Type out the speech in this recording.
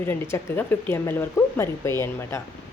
చూడండి, చక్కగా 50 ml వరకు మరిగిపోయాయి అనమాట.